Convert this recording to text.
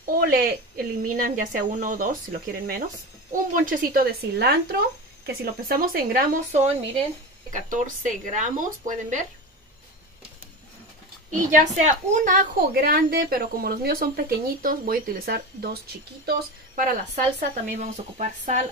O le eliminan ya sea uno o dos si lo quieren menos. Un bonchecito de cilantro, que si lo pesamos en gramos son, miren, 14 gramos, pueden ver. Y ya sea un ajo grande, pero como los míos son pequeñitos, voy a utilizar dos chiquitos. Para la salsa también vamos a ocupar sal.